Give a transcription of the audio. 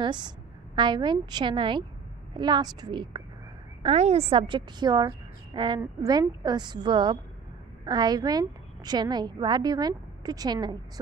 Is I went Chennai last week. I is subject here and went is verb. I went Chennai. Where do you went? To Chennai. So